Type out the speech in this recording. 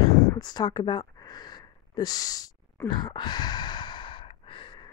Let's talk about this.